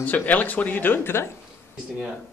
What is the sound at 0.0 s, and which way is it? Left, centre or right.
A man's voice, left.